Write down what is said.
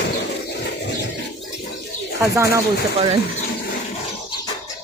খাজানা বলতে পারেন।